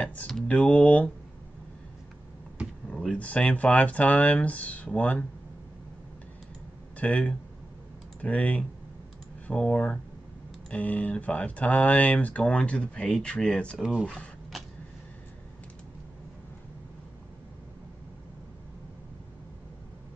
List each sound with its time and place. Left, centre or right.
0.0 s typing: left
0.5 s speech: left
2.9 s speech: centre
7.0 s speech: centre
14.5 s vehicle: centre